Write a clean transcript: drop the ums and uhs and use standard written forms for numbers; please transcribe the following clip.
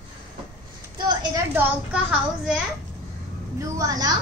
तो इधर डॉग का हाउस है, ब्लू वाला।